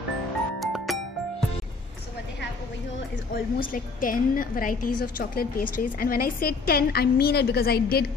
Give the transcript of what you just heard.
So what they have over here is almost like 10 varieties of chocolate pastries, and when I say 10, I mean it because I did